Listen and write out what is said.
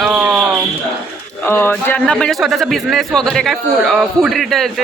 ज्यांना म्हणजे स्वतःचा बिझनेस वगैरे काय फूड रिलेटेड.